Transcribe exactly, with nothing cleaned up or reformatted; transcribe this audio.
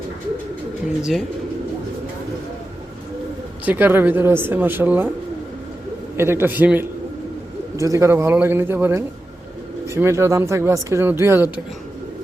এই যে চেকারের ভিতরে আছে মাশাল্লাহ। এটা একটা ফিমেল, যদি কারো ভালো লাগে নিতে পারেন। ফিমেলটার দাম থাকবে আজকের জন্য দুই হাজার টাকা।